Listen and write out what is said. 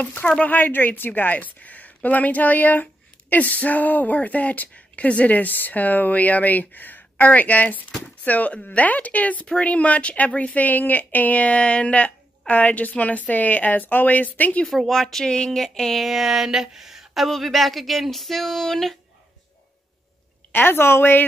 Carbohydrates, you guys. But let me tell you, it's so worth it because it is so yummy. All right, guys. So that is pretty much everything. And I just want to say, as always, thank you for watching, and I will be back again soon. As always.